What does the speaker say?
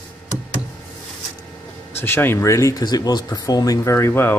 It's a shame really, because it was performing very well.